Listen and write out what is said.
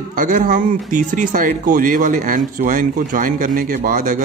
अगर हम तीसरी साइड को ये वाले एंड जो है इनको ज्वाइन करने के बाद अगर